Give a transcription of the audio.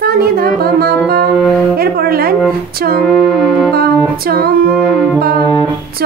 সা নি ধা পা মা পা। এরপর লাইন চম্পা চম্পা।